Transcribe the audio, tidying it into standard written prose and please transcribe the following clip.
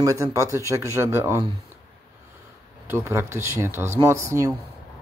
Ten patyczek, żeby on tu praktycznie to wzmocnił.